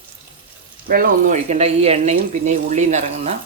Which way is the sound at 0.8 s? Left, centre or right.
Right.